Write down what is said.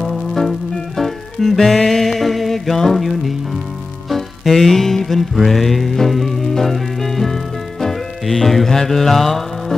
Beg on your knees, even pray. You have lost.